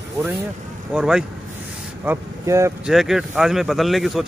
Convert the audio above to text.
हो रही हैं। और भाई अब कैप जैकेट आज मैं बदलने की सोच।